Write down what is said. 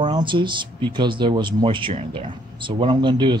Ounces because there was moisture in there. So what I'm going to do is